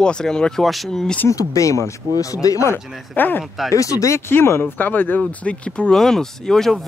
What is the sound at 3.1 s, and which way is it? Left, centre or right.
Speech, left.